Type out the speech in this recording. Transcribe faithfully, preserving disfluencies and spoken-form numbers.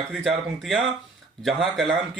आखिरी चार पंक्तियां, जहां कलाम की।